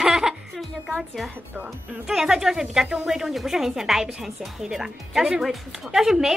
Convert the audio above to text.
是不是就高级了很多？嗯，这颜色就是比较中规中矩，不是很显白，也不是很显黑，对吧？要是不会出错。要是没。